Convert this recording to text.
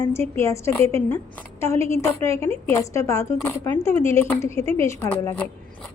যে পেঁয়াজটা দেবেন না, তাহলে কিন্তু আপনারা এখানে পেঁয়াজটা বাদও দিতে পারেন, তবে দিলে কিন্তু খেতে বেশ ভালো লাগে।